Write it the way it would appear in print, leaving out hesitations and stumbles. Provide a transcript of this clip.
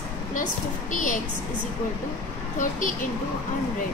Plus 50x is equal to 30 into 100.